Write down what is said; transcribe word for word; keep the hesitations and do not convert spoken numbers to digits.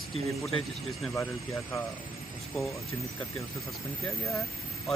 TV footage जिसने viral किया था उसको चिन्हित करके उसे सस्पेंड किया गया है। और।